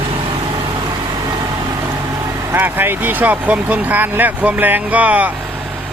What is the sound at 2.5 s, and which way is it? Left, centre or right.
Speech, right.